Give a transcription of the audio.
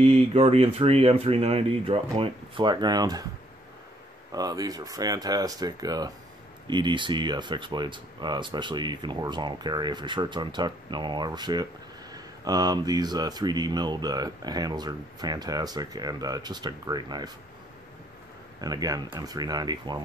Guardian 3 M390 drop point flat ground. These are fantastic EDC fixed blades, especially you can horizontal carry if your shirt's untucked, no one will ever see it. These 3D milled handles are fantastic and just a great knife. And again, M390, one of